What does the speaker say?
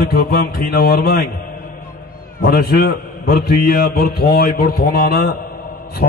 Ko'p ham qiynavormang. Mana shu bir tuya, bir toy, bir tonani.